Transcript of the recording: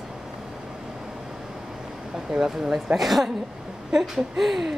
Okay, we'll turn the lights back on.